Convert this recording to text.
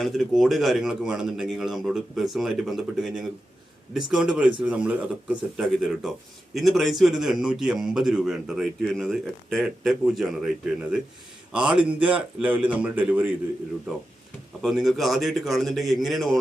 സാധനത്തിന് കോഡ് കാര്യങ്ങളൊക്കെ വേണമെന്നുണ്ടെങ്കിൽ നിങ്ങൾ നമ്മളോട് പേഴ്സണലായിട്ട് ബന്ധപ്പെട്ട് കഴിഞ്ഞാൽ ഞങ്ങൾക്ക് ഡിസ്കൗണ്ട് പ്രൈസിൽ നമ്മൾ അതൊക്കെ സെറ്റാക്കി തരും കേട്ടോ. ഇന്ന് പ്രൈസ് വരുന്നത് 880 രൂപയാണ്. റേറ്റ് വരുന്നത് 880 ആണ് റേറ്റ് വരുന്നത്. ആൾ ഇന്ത്യ ലെവലിൽ നമ്മൾ ഡെലിവറി ചെയ്ത് തരും കേട്ടോ. അപ്പോൾ നിങ്ങൾക്ക് ആദ്യമായിട്ട് കാണുന്നുണ്ടെങ്കിൽ എങ്ങനെയാണ്